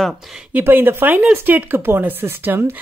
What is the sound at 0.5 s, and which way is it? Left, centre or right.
Speech, right.